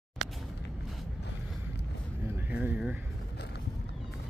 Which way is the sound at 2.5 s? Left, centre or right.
Right.